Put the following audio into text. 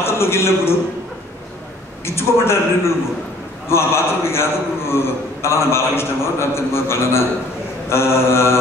పాత్రలోకి వెళ్ళినప్పుడు గిచ్చుకోమంటారు నిన్ను, నువ్వు ఆ పాత్రకి కాదు, నువ్వు ఫలానా బాలకృష్ణమో లేకపోతే నువ్వు ఫలానా.